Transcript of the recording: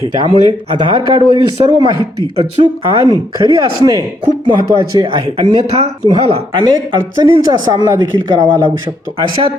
त्यामुळे आधार कार्डवरील सर्व माहिती अचूक आणि खरी असणे खूप महत्वाचे आहे, अन्यथा तुम्हाला अनेक अडचणींचा सामना देखील करावा लागू शकतो. अशा.